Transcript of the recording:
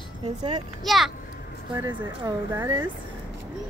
Is it? Yeah. What is it? Oh, that is?